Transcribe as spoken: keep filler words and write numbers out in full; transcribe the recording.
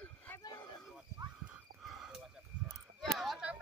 Yeah, watch out.